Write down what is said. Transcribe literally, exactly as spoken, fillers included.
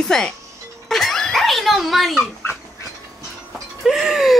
Cent. That ain't no money.